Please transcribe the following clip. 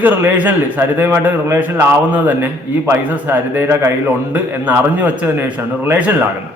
റിലേഷനിൽ സരിതയുമായിട്ട് റിലേഷനിലാവുന്നത് തന്നെ ഈ പൈസ സരിതയുടെ കയ്യിലുണ്ട് എന്ന് അറിഞ്ഞു വെച്ചതിന് ശേഷമാണ് റിലേഷനിലാകുന്നത്.